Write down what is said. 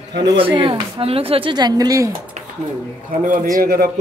खाने वाली है। हम लोग सोचे जंगली है। नहीं, खाने वाली है। अगर आपको।